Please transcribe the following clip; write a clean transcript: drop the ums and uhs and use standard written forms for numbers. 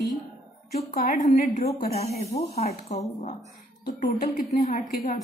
जो कार्ड हमने ड्रॉ करा है वो हार्ट का होगा। तो टोटल कितने हार्ट के कार्ड?